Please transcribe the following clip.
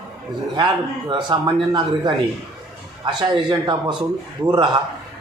ह्या सामान्य नागरिकांनी अशा एजंटापासून दूर राहा.